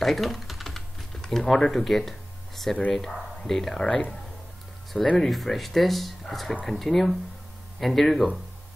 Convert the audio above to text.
Title in order to get separate data. Alright, so let me refresh this. Let's click continue, and there you go.